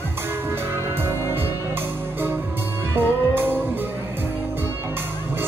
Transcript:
Oh yeah.